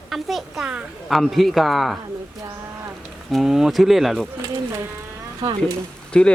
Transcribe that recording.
อัมพิกา อัมพิกา อ๋อชื่อเล่นเหรอลูก ชื่อเล่นเลยค่ะ ชื่อเล่น